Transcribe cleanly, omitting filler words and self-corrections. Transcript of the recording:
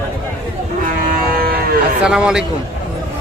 আসসালামু আলাইকুম।